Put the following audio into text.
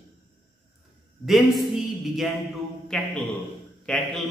Then she began to cackle. Cackle.